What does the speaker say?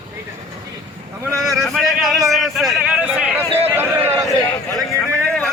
தமிழக அரசு, தமிழக அரசு.